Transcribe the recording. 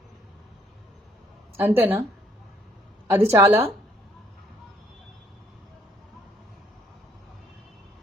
అంతేనా? అది చాలా?